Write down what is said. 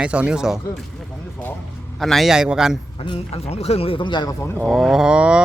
2 นิ้ว 2 ครึ่ง 2 นิ้ว 2 อันไหนใหญ่กว่ากัน อัน 2 นิ้วครึ่งเลยต้องใหญ่กว่า2 นิ้ว อ๋อ 2